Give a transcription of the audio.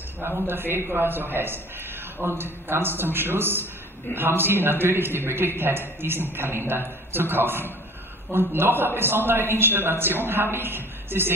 Warum der Februar so heißt. Und ganz zum Schluss haben Sie natürlich die Möglichkeit, diesen Kalender zu kaufen. Und noch eine besondere Installation habe ich. Sie sehen